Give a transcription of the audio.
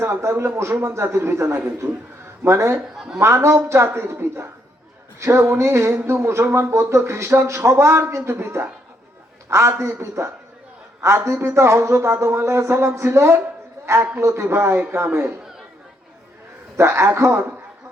তাই বলে মুসলমান জাতির পিতা না কিন্তু, মানে মানব জাতির পিতা। সে উনি হিন্দু, মুসলমান, বৌদ্ধ, খ্রিস্টান সবার কিন্তু পিতা, আদি পিতা। আদি পিতা হযরত আদম আলাইহিস সালাম ছিলেন এক লতিফায়ে কামেল। তা এখন